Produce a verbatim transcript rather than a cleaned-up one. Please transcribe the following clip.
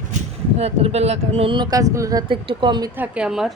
রাতের বেলা, কারণ অন্য কাজগুলো রাতে একটু কমই থাকে আমার।